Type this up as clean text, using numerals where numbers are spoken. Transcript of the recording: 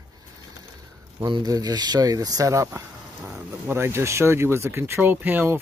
Wanted to just show you the setup. What I just showed you was the control panel.